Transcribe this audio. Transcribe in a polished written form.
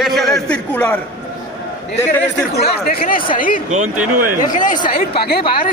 Déjeles circular. Déjeles circular, déjeles salir. Continúen. Déjeles salir, ¿para qué? Para.